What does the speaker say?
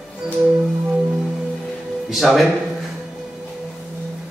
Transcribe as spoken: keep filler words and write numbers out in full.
¿Y saben?